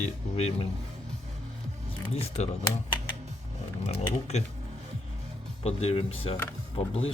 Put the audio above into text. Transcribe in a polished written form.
Виймемо з блістера, да? Візьмемо руки, подивимося поближче.